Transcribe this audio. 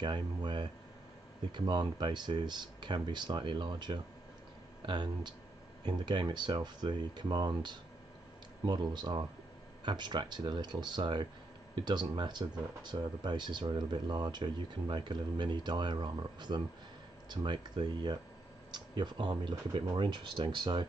Game where the command bases can be slightly larger, and in the game itself the command models are abstracted a little, so it doesn't matter that the bases are a little bit larger. You can make a little mini diorama of them to make the your army look a bit more interesting. So.